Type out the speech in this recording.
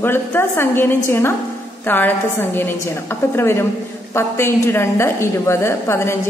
മുകളിലത്തെ സംഖ്യേനയും ചെയ്യണം, താഴത്തെ സംഖ്യേനയും ചെയ്യണം. അപ്പൊ എത്ര വരും? 10 × 2 20, 15.